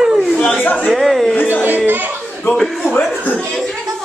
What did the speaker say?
Yeay. Gue.